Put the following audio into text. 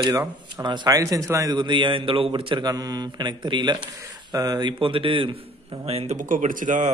தான். ஆனால் சாயில் சயின்ஸ்லாம் இதுக்கு வந்து ஏன் இந்த அளவுக்கு படிச்சிருக்கான்னு எனக்கு தெரியல. இப்போ வந்துட்டு இந்த புக்கை படித்து தான்.